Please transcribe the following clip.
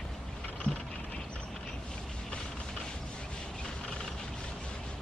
(no speech)